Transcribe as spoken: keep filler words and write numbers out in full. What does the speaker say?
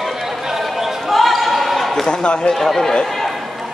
Did that not hit Elliot?